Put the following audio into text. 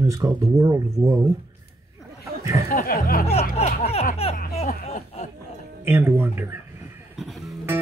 Is called The World of Woe and Wonder.